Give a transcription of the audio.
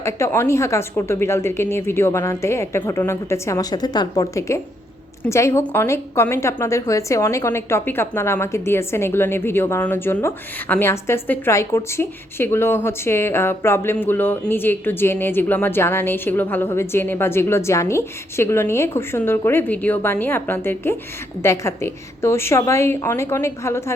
একটা অনীহা কাজ করতো বিড়ালদেরকে নিয়ে ভিডিও বানাতে। একটা ঘটনা ঘটেছে আমার সাথে, তারপর থেকে। যাই হোক, অনেক কমেন্ট আপনাদের হয়েছে, অনেক অনেক টপিক আপনারা আমাকে দিয়েছেন এগুলো নিয়ে ভিডিও বানানোর জন্য। আমি আস্তে আস্তে ট্রাই করছি সেগুলো হচ্ছে প্রবলেমগুলো নিজে একটু জেনে, যেগুলো আমার জানা নেই সেগুলো ভালোভাবে জেনে, বা যেগুলো জানি সেগুলো নিয়ে খুব সুন্দর করে ভিডিও বানিয়ে আপনাদেরকে দেখাতে। তো সবাই অনেক অনেক ভালো থাকবেন।